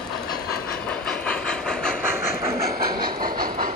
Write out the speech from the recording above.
(no speech)